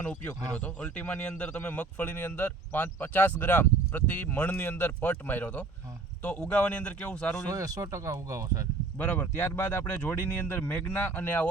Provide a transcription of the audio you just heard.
ઉપયોગ કર્યો હતો. અલ્ટીમાની અંદર તમે મગફળીની અંદર 50 ગ્રામ પ્રતિ મણની અંદર પટ માર્યો હતો. તો ઉગાવાની અંદર કેવું સારું? 100% ઉગાવો સાહેબ. બરાબર. ત્યારબાદ આપણે જોડીની અંદર મેગ્ના અને આ.